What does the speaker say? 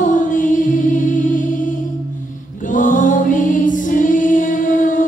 Glory to you.